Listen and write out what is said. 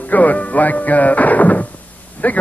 Good, like cigarettes.